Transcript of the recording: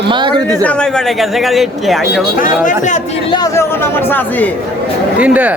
মায়া করে দিছে। জামাই বাড়ি গেছে খালি। তিনটা।